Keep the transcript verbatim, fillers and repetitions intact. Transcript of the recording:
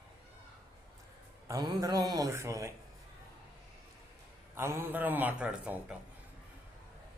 అందరం మనుషులమే, అందరం మాట్లాడుతూ ఉంటాం.